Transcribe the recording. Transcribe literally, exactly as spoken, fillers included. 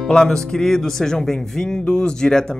Olá, meus queridos, sejam bem-vindos diretamente.